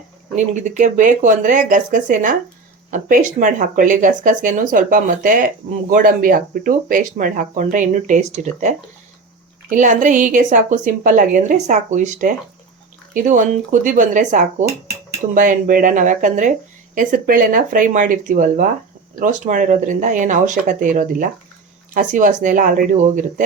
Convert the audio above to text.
ನಿಮ್ಗೆ ಇದಕ್ಕೆ ಬೇಕು ಅಂದರೆ ಗಸಗಸೆನ ಪೇಸ್ಟ್ ಮಾಡಿ ಹಾಕ್ಕೊಳ್ಳಿ. ಗಸಗಸೆನೂ ಸ್ವಲ್ಪ ಮತ್ತು ಗೋಡಂಬಿ ಹಾಕ್ಬಿಟ್ಟು ಪೇಸ್ಟ್ ಮಾಡಿ ಹಾಕ್ಕೊಂಡ್ರೆ ಇನ್ನೂ ಟೇಸ್ಟ್ ಇರುತ್ತೆ. ಇಲ್ಲಾಂದರೆ ಹೀಗೆ ಸಾಕು, ಸಿಂಪಲ್ಲಾಗಿ ಅಂದರೆ ಸಾಕು ಇಷ್ಟೇ. ಇದು ಒಂದು ಕುದಿ ಬಂದರೆ ಸಾಕು, ತುಂಬ ಏನು ಬೇಡ. ನಾವು ಯಾಕಂದರೆ ಹೆಸರು ಬೇಳೆನ ಫ್ರೈ ಮಾಡಿರ್ತೀವಲ್ವ, ರೋಸ್ಟ್ ಮಾಡಿರೋದ್ರಿಂದ ಏನು ಅವಶ್ಯಕತೆ ಇರೋದಿಲ್ಲ. ಹಸಿ ವಾಸನೆ ಎಲ್ಲ ಆಲ್ರೆಡಿ ಹೋಗಿರುತ್ತೆ.